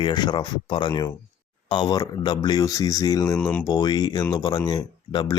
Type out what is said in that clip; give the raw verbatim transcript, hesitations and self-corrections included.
അഷ്റഫ് പറഞ്ഞു. അവർ W C സിയിൽ നിന്നും പോയി എന്ന് പറഞ്ഞ് ഡബ്ല്യു.